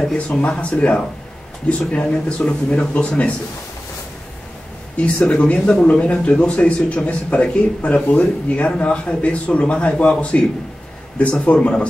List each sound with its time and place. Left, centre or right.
0.0 s speech: centre
0.4 s speech: left
4.9 s speech: left